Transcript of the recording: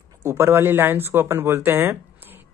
ऊपर वाली लाइंस को अपन बोलते हैं।